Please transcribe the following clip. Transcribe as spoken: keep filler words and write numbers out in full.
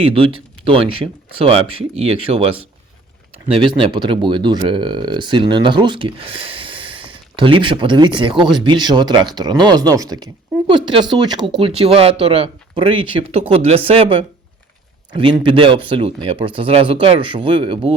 Йдуть тонші, слабші, і якщо у вас навісне потребує дуже сильної нагрузки, то ліпше подивіться якогось більшого трактора. Ну, а знову ж таки, якусь трясучку, культиватора, причіп, тако для себе він піде абсолютно. Я просто зразу кажу, щоб ви були.